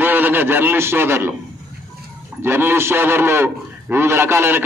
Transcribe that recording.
అదేవిధంగా జర్నలిస్ట్ సోదరులు వివిధ రకాలైన